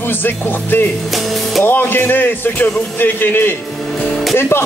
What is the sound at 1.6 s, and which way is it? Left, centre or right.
Speech, left.